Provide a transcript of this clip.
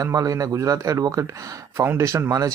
ધ્યાનમાં લઈને Gujarat advocate foundation માને છે.